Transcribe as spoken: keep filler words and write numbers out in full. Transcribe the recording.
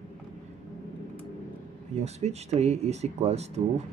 Yung switch three is equals to